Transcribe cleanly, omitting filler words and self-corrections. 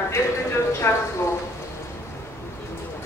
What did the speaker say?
Обед идет в час слов.